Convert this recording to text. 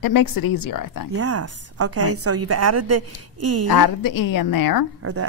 It makes it easier, I think. Yes. Okay, right. So you've added the E. Added the E in there. Or the